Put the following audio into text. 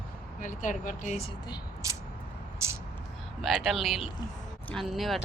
మళ్ళీ తడి బట్టలు వేసేస్తే బట్టలు నీళ్ళు అన్నీ.